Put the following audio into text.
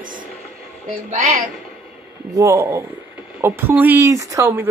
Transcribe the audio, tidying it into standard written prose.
There's that. Whoa. Oh, please tell me.